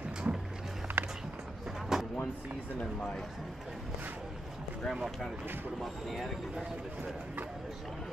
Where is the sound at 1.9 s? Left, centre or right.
Centre.